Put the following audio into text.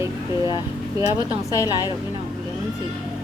เกลือ เกลือบ่ต้องใส่หลายหรอกพี่น้อง เดี๋ยวมันสิ